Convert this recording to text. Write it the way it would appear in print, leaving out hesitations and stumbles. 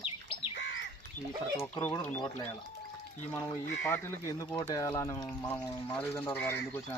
ఈ ప్రతి ఒక్కరు కూడా 2 ఓట్లు వేయాలి. ఈ మనం ఈ పార్టీలకి ఎందుకు ఓటు వేయాలని మనం మాదిగ దండోరా ద్వారా ఎందుకు వచ్చిన.